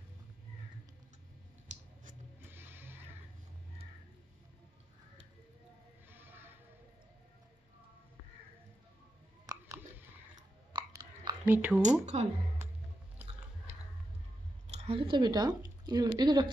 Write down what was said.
मिठू। खा लो, खा लेते बेटा, इधर रख।